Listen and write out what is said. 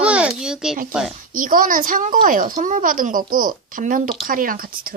이게 이뻐요. 이거는 산 거예요. 선물 받은 거고 단면도 칼이랑 같이 들어.